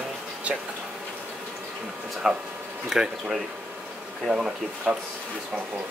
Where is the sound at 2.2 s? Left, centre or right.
Centre.